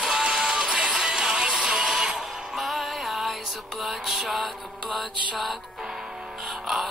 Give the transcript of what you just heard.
My eyes are bloodshot, bloodshot.